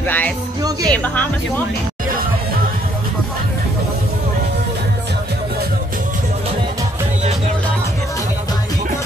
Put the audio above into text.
Guys, in Bahamas walking.